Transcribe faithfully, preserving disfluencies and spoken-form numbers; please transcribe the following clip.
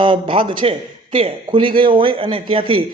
ભાગ છે તે ખુલી ગયો હોય અને ત્યાંથી.